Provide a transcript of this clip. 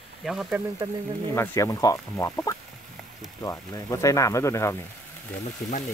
เดี๋ยวครับ แป๊บนึง แป๊บนึง แป๊บนึง นี่มาเสียงมันเคาะหมอปั๊บ สุดยอดเลย บ่ใส่น้ำแล้วตัวนี้ครับนี่ เดี๋ยวมันสิมันเ